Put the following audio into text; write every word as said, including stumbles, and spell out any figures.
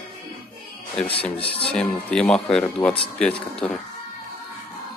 эр семьдесят семь, это Yamaha эр двадцать пять, который.